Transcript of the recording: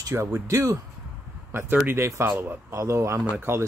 You I would do my 30-day follow-up, although I'm going to call this